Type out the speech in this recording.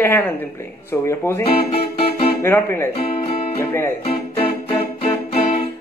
Hand and then playing. So we are posing. We are not playing like this. We are playing like this.